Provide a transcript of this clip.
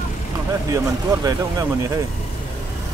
He hliam an tuar ve deuh nge mawni hei.